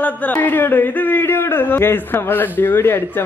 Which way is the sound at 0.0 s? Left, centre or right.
Centre.